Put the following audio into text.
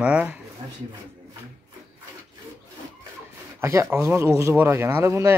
Ha? Aka, ozmoz o'g'zi bor ekan hali bunda.